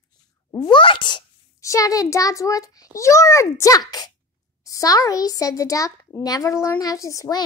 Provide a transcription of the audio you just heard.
"What?" shouted Dodsworth. "You're a duck!" "Sorry," said the duck. "Never learned how to swim."